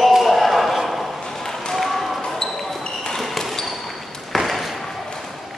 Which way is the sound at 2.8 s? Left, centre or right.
Left.